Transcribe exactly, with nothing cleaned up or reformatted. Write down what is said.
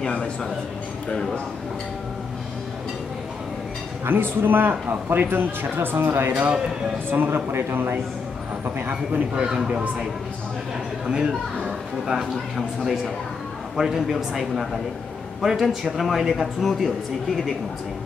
यहाँलाई स्वागत छ। धन्यवाद। हामी सुरुमा पर्यटन क्षेत्रसँग रहेर समग्र पर्यटनलाई, तपाईँ आफै पनि पर्यटन व्यवसायी हुनुहुन्छ, ठमेलको त आफ्नो ठाउँ छँदैछ, पर्यटन व्यवसायीको नाताले पर्यटन क्षेत्रमा अहिलेका चुनौतीहरू चाहिँ के के देख्नुहुन्छ यहाँ?